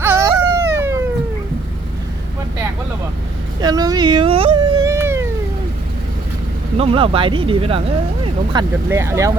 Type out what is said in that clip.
เอ้ย มันแตกมันหรอบ่ อย่าลืมอีกนมเราบายดีดีพี่น้องเอ้ยผมขันจนแล้วแล้ว